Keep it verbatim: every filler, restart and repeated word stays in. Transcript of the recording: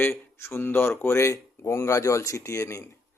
সুন্দর করে গঙ্গা জল ছিটিয়ে নিন।